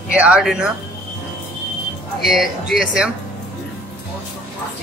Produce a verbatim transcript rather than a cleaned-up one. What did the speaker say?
ये आर्डिनो, ये G S M.